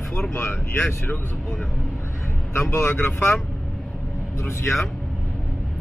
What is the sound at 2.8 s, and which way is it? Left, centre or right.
Speech, left.